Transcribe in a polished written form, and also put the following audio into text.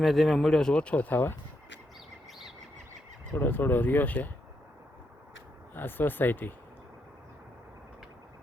ધીમે ધીમે મળ્યો છે ઓછો થવા, થોડો થોડો રહ્યો છે. આ સોસાયટી.